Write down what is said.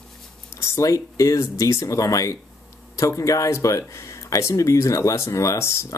Sleight is decent with all my token guys, but I seem to be using it less and less.